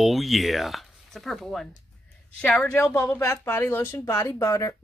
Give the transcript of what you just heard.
Oh, yeah. It's a purple one. Shower gel, bubble bath, body lotion, body butter.